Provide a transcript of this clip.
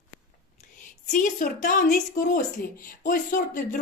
Ці сорта низькорослі. Ось сорт.